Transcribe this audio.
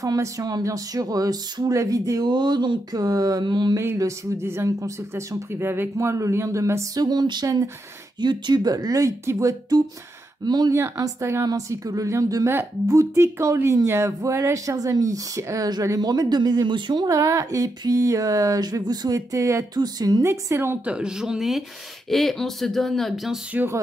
Informations, hein, bien sûr, sous la vidéo. Donc, mon mail si vous désirez une consultation privée avec moi, le lien de ma seconde chaîne YouTube, L'œil qui voit tout, mon lien Instagram ainsi que le lien de ma boutique en ligne. Voilà, chers amis, je vais aller me remettre de mes émotions là. Et puis, je vais vous souhaiter à tous une excellente journée. Et on se donne bien sûr